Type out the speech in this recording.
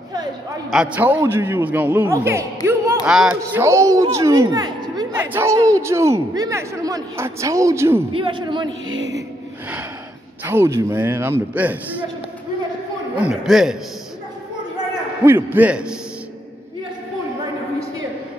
I told you you was gonna lose. Okay, you won't. I told you. Rematch. I told you. Rematch for the money. I told you. Rematch for the money. Told you, man. I'm the best. Rematch for 40. I'm the best. Rematch for 40 right now. We the best. Rematch for 40 right now. You scared?